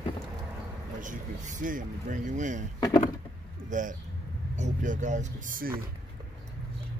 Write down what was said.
As you can see, I'm gonna bring you in that. I hope you guys can see.